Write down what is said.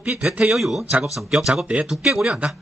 대퇴 여유, 작업 성격, 작업대의 두께 고려한다.